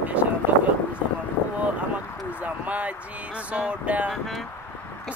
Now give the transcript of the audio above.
Biashara ndogo ya kuuza manguo ama kuuza maji, soda.